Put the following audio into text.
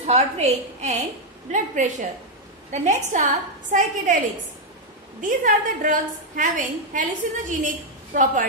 Heart rate and blood pressure. The next are psychedelics. These are the drugs having hallucinogenic properties.